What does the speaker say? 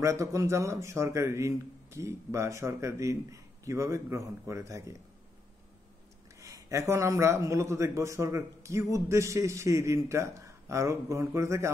আমরা এতক্ষণ জানলাম সরকারি ঋণ কি বা সরকার ঋণ কিভাবে গ্রহণ করে থাকে। এখন আমরা মূলত দেখব সরকার কি উদ্দেশ্যে সেই ঋণটা আরো গ্রহণ করে থাকে।